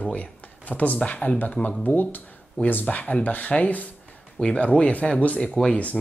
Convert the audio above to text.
الرؤية، فتصبح قلبك مكبوت ويصبح قلبك خايف، ويبقى الرؤية فيها جزء كويس.